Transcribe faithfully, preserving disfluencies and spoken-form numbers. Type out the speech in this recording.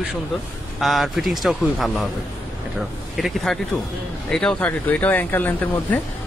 সুন্দর, আর ফিটিংসটাও খুবই ভালো হবে। এটা এটা কি থার্টি টু? এটাও থার্টি টু, এটাও অ্যাঙ্কাল লেন্থের মধ্যে।